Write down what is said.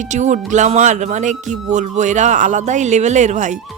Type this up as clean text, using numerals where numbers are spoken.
Attitude, Glamour, মানে কি বলবো, এরা আলাদাই লেভেলের ভাই।